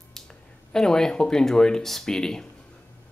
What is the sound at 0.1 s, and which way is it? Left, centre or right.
Speech, centre.